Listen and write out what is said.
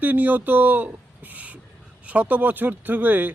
প্রতিনিয়ত শত বছর থেকে।